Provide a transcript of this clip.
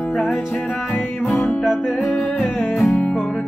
প্রায় ছেঁড়া এই মনটাতে।